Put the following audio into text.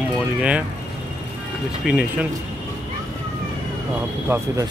पहुँच गए हैं क्रिस्पी नेशन। यहाँ पे काफ़ी रश।